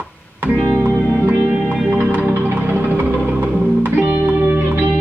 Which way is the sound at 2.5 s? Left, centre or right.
Right.